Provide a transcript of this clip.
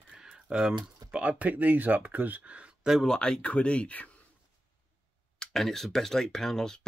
But I picked these up because they were like £8 each. And it's the best £8 I've spent.